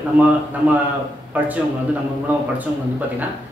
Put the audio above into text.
நம்ம படித்தவங்க வந்து நம்ம மூலமாக படித்தவங்க வந்து பார்த்திங்கன்னா.